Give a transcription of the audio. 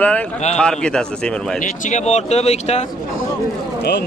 Qarib ketasizlar, semirmaydi. Nechiga bordi bu ikkita?